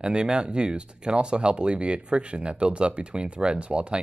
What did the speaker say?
and the amount used can also help alleviate friction that builds up between threads while tightening.